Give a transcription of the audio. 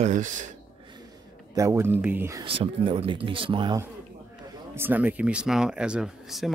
That wouldn't be something that would make me smile. It's not making me smile as a semi.